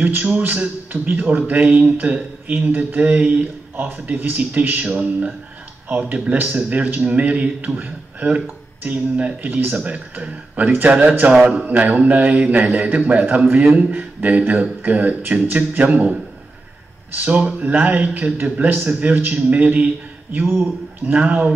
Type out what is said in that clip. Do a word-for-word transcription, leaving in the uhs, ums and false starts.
You choose to be ordained in the day of the visitation of the Blessed Virgin Mary to her cousin Elizabeth. Và Đức Cha đã chọn ngày hôm nay, ngày lễ Đức Mẹ thăm viếng, để được uh, chuyển chức giám mục. So, like the Blessed Virgin Mary, you now.